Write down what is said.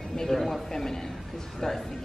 Make it more feminine because she starts thinking.